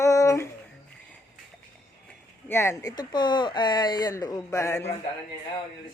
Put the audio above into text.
Yan, ito po ay yan, looban. Daanan niya.